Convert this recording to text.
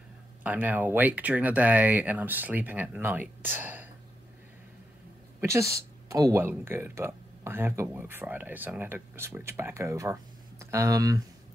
I'm now awake during the day and I'm sleeping at night, which is all well and good, but I have got work Friday, so I'm going to have to switch back over.